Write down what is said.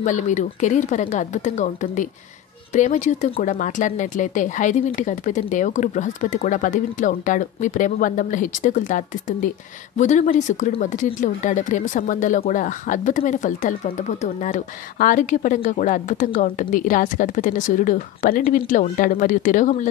మిమ్మల్ని మీరు కెరీర్ పరంగా అద్భుతంగా ఉంటుంది. ప్రేమ జీవితం కూడా మాట్లాడినట్లయితే ఐదువింటికి అధిపతి దేవగురు బృహస్పతి కూడా పదివింట్లో ఉంటాడు. మీ ప్రేమ బంధంలో హెచ్చుతగ్గులు దారితీస్తుంది. బుధుడు మరియు శుక్రుడు మొదటింట్లో ఉంటాడు. ప్రేమ సంబంధంలో కూడా అద్భుతమైన ఫలితాలు పొందబోతూ ఉన్నారు. ఆరోగ్యపరంగా కూడా అద్భుతంగా ఉంటుంది. ఈ రాశికి అధిపతి అయిన సూర్యుడు 12 ఇంట్లో ఉంటాడు మరియు తిరోగమనంలో.